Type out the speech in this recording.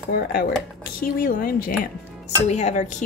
For our kiwi lime jam. So we have our